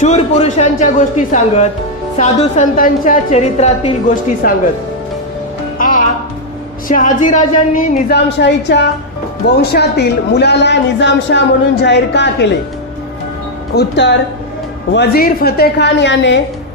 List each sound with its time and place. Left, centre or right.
0.0 s a woman's voice: left
5.8 s music: left
6.8 s a woman's voice: left
13.7 s speech: left